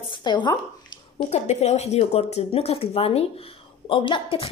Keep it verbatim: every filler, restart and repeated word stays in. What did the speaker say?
كتصفيوها وكتضيفوا لها واحد يوغورت بنكهه ال vanille أو لا.